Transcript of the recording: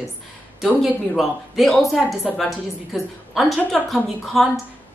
Don't get me wrong, they also have disadvantages because on Trip.com you can't